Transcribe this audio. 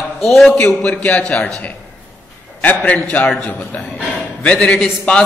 ओ के ऊपर क्या चार्ज है, एपरेंट चार्ज जो होता है, whether it is.